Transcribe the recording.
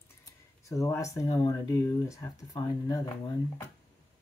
So the last thing I want to do is have to find another one.